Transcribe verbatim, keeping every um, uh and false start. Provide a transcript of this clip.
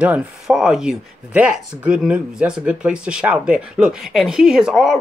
Done for you. That's good news. That's a good place to shout there. Look, and he has already